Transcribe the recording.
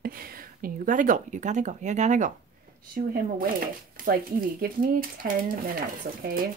You gotta go, you gotta go, you gotta go. Shoo him away. It's like, Evie, give me 10 minutes, okay?